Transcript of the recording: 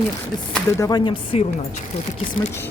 З додаванням сиру, начебто, такі смачні.